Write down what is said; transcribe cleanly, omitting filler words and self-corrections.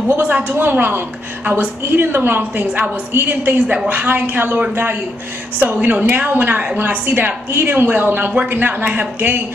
What was I doing wrong? I was eating the wrong things. I was eating things that were high in caloric value. So, you know, now when I see that I'm eating well and I'm working out and I have gained.